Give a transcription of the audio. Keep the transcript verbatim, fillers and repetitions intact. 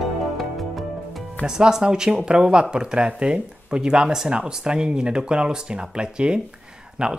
Dnes vás naučím upravovat portréty, podíváme se na odstranění nedokonalosti na pleti, na